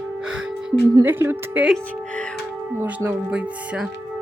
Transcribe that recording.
Не людей можна вбитися.